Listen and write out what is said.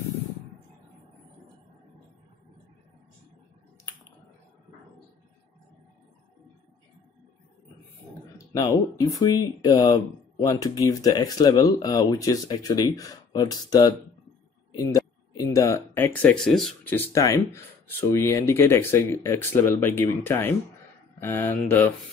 Now if we want to give the xlabel, which is actually what's the in the x-axis, which is time, so we indicate x label by giving time, and